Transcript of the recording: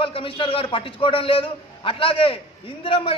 Commissioner గారు పట్టించుకోవడం లేదు. అట్లాగే ఇందిరమ్మ.